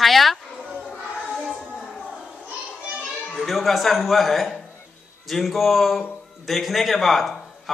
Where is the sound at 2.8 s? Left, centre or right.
Right.